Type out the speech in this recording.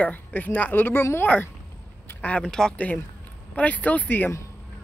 If not a little bit more. I haven't talked to him, but I still see him.